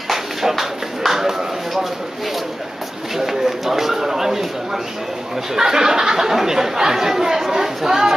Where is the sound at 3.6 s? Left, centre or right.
Centre.